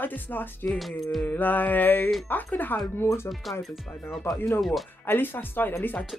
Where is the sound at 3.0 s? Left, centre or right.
Left.